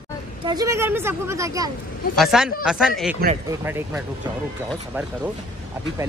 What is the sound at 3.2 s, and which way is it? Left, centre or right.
Speech, right.